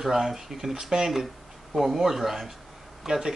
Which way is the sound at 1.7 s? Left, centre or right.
Centre.